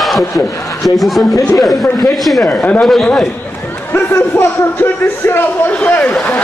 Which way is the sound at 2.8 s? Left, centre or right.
Centre.